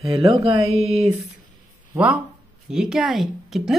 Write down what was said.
Hello guys, वाह ये क्या है, कितने।